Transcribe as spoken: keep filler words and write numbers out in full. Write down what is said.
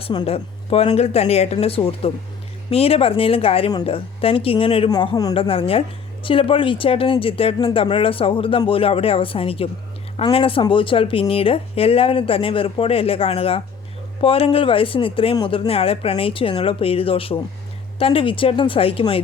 മുണ്ട്. പോരെങ്കിൽ തന്റെ ഏട്ടന്റെ സുഹൃത്തും. മീര പറഞ്ഞതിലും കാര്യമുണ്ട്. തനിക്കിങ്ങനൊരു മോഹമുണ്ടെന്നറിഞ്ഞാൽ ചിലപ്പോൾ വിച്ചേട്ടനും ജിത്തേട്ടനും തമ്മിലുള്ള സൗഹൃദം പോലും അവിടെ അവസാനിക്കും. അങ്ങനെ സംഭവിച്ചാൽ പിന്നീട് എല്ലാവരും തന്നെ വെറുപ്പോടെയല്ലേ കാണുക. പോരെങ്കിൽ വയസ്സിന് ഇത്രയും മുതിർന്നയാളെ പ്രണയിച്ചു എന്നുള്ള പേരുദോഷവും. തന്റെ വിച്ചേട്ടൻ സഹിക്കുമോ?